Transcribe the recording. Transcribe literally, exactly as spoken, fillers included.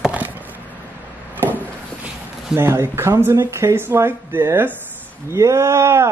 Now it comes in a case like this. Yeah.